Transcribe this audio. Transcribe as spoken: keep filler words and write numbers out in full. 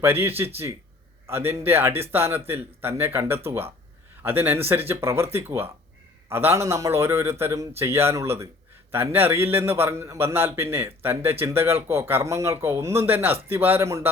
പരീക്ഷിച്ച് അതിന്റെ അടിസ്ഥാനത്തിൽ തന്നെ കണ്ടെത്തുക, അതിനനുസരിച്ച് പ്രവർത്തിക്കുക. അതാണ് നമ്മൾ ഓരോരുത്തരും ചെയ്യാനുള്ളത്. തന്നെ അറിയില്ലെന്ന് പറഞ്ഞ വന്നാൽ പിന്നെ തന്റെ ചിന്തകൾക്കോ കർമ്മങ്ങൾക്കോ ഒന്നും തന്നെ അസ്ഥിവാരമുണ്ടാ.